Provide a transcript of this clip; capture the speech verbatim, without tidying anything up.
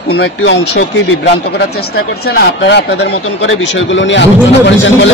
কোনো একটি অংশ কি বিভ্রান্ত করার চেষ্টা করছেন? আপনারা আপনাদের মতন করে বিষয়গুলো নিয়ে আলোচনা করেছেন বলে।